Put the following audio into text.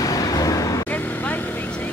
Ik heb het bij, weet ik zeker.